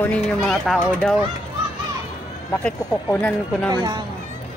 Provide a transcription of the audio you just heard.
Kunin yung mga tao daw. Bakit kukukunan ko naman? Kaya nga.